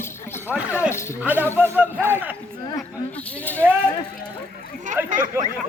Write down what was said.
அது அப்பப்ப. இனிமேல். ஐயோ.